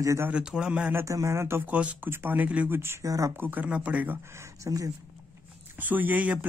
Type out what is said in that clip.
मज़ेदार है। थोड़ा मेहनत है, मेहनत ऑफ कोर्स कुछ पाने के लिए कुछ यार आपको करना पड़ेगा, समझे। सो यही है।